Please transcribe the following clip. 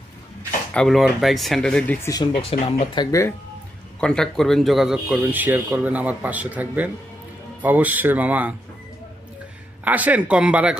আবুল মামার বাইক সেন্টারের ডিসক্রিপশন বক্সে নাম্বার থাকবে, কন্ট্যাক্ট করবেন, যোগাযোগ করবেন, শেয়ার করবেন, আমার পাশে থাকবেন অবশ্যই। মামা আসেন, কম ভাড়া।